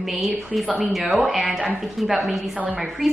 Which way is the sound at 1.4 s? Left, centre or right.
Centre.